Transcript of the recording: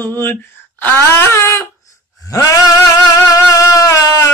Ah, ah.